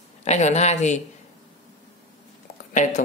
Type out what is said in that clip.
Anh phần 2 thì đây tổng.